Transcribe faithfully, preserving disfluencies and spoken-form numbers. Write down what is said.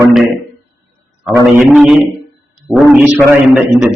கொண்டே அவனை எண்ணியே ஓம் ஈஸ்வரா என்ற இந்த.